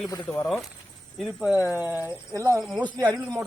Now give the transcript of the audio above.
செயல்பட்டுட்டு வரோம். இது இப்போ எல்லாம் மோஸ்ட்லி அரியலூர் மாவட்டம்.